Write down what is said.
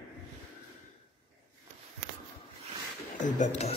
الباب تاع.